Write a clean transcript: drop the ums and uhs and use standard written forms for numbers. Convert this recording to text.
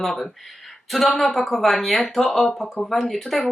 Cudowne opakowanie, to opakowanie, tutaj w